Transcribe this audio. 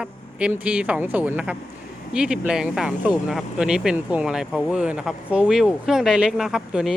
MT 20นะครับ 20 แรง 3 สูบนะครับ ตัวนี้เป็นพวงมาลัย power นะครับ 4 wheel เครื่อง direct นะครับ ตัวนี้